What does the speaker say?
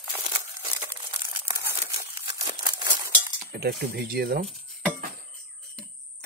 এটা একটু ভিজিয়ে দাও।